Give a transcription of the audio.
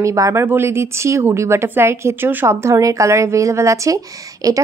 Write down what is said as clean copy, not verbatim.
আমি বারবার বলে দিচ্ছি, হুডি বাটারফ্লাইয়ের ক্ষেত্রেও সব ধরনের কালার অ্যাভেলেবেল আছে। এটা।